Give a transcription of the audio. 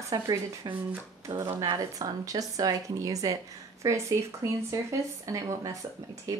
Separated from the little mat it's on just so I can use it for a safe, clean surface and it won't mess up my table.